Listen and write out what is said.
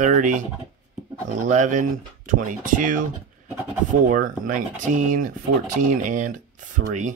30, 11, 22, 4, 19, 14, and 3.